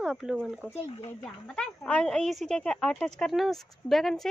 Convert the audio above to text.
आप लोगों को। चाहिए जाम बताए। और ये सी जाके टच करना उस बैगन से।